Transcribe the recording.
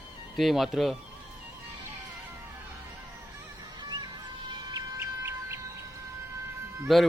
ते मात्र दर.